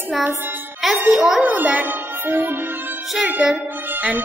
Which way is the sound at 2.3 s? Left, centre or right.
Right.